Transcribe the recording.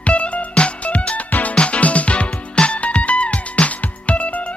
(no speech)